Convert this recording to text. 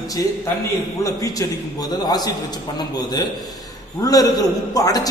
வச்சு தண்ணி உள்ள பீச் அடிக்கும் போது, ஆசிட் வச்சு பண்ணும்போது உள்ள இருக்கிற உப்பு அடைச்சி.